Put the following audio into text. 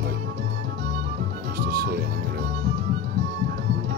Nice to see it in the middle.